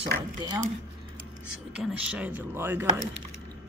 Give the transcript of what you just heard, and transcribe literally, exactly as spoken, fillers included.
Side down. So we're going to show the logo.